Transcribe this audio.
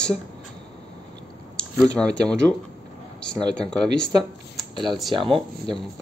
L'ultima la mettiamo giù, se non l'avete ancora vista, e la alziamo, vediamo un po'.